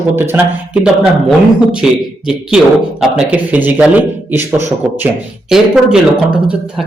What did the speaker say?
করতেছে না, কিন্তু আপনার মনে হচ্ছে যে কেউ আপনাকে ফিজিক্যালি স্পর্শ করছে। এরপর যে লক্ষণটা হচ্ছে।